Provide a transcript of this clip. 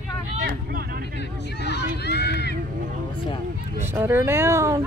Shut her down.